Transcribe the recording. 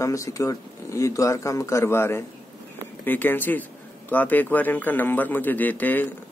में सिक्योर, ये द्वारका में करवा रहे हैं वैकेंसीज। तो आप एक बार इनका नंबर मुझे देते।